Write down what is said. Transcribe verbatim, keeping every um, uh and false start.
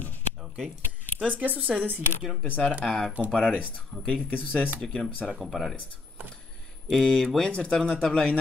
¿Ok? Entonces, ¿qué sucede si yo quiero empezar a comparar esto? ¿Ok? ¿Qué sucede si yo quiero empezar a comparar esto? Eh, voy a insertar una tabla.